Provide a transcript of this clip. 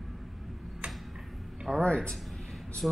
Alright, so